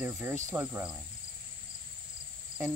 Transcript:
They're very slow growing. And